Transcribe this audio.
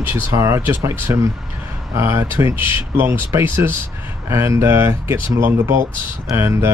Inches higher. I just make some 2-inch long spacers and get some longer bolts and